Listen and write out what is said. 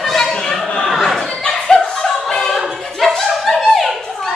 Let's go shopping! Let's shopping!